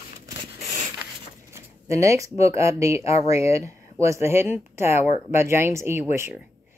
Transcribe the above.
The next book I read was The Hidden Tower by James E. Wisher.